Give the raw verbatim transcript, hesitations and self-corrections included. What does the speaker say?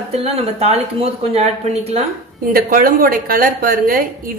நம்ம தாளிக்கும் போது கொஞ்சம் ஆட் பண்ணிக்கலாம். இந்த குழம்போட கலர் பாருங்க. இது.